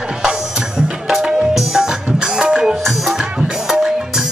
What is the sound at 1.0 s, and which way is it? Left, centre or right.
Music, centre.